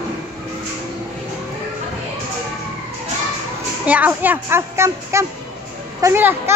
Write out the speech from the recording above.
Yeah, out, yeah, out, come, come. Samira, come.